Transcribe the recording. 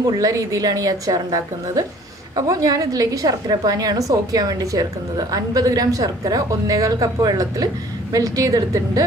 ഉള്ള രീതിയിലാണ് ഈ അച്ചാർ ഉണ്ടാക്കുന്നത്. അപ്പോൾ ഞാനിതിലേക്ക് ശർക്കര പാനിയാണ് സോക്ക് ചെയ്യാൻ വേണ്ടി ചേർക്കുന്നത്. 50 ഗ്രാം ശർക്കര 1.25 കപ്പ് വെള്ളത്തിൽ മെൽറ്റ് ചെയ്തെടുത്തിട്ടുണ്ട്.